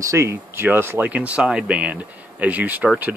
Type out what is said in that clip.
See, just like in sideband, as you start to